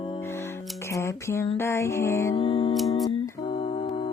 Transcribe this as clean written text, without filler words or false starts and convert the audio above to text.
แค่เพียงได้เห็น